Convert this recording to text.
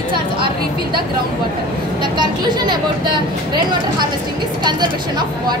Recharge or refill the groundwater. The conclusion about the rainwater harvesting is conservation of water.